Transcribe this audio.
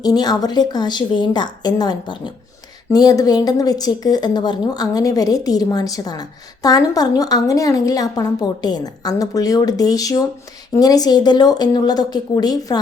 ഇനി അവരുടെ കാശ് വേണ്ട എന്നവൻ പറഞ്ഞു. നീ അത് വേണ്ടെന്ന് വെച്ചേക്ക് എന്ന് പറഞ്ഞു. അങ്ങനെ വരെ തീരുമാനിച്ചതാണ്. താനും പറഞ്ഞു അങ്ങനെയാണെങ്കിൽ ആ പണം പോട്ടെ എന്ന്. അന്ന് പുള്ളിയോട് ദേഷ്യവും ഇങ്ങനെ ചെയ്തല്ലോ എന്നുള്ളതൊക്കെ കൂടി.